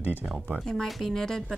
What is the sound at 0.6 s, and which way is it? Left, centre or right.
Speech, centre.